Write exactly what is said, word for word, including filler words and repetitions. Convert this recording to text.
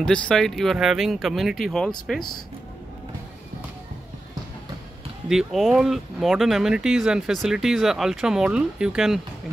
This side you are having community hall space. The all modern amenities and facilities are ultra model. You can